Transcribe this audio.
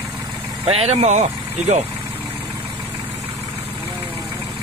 Payah dah mo, igo.